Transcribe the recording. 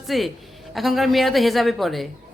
এখনকার মেয়েরা তো হেজাবে পরে।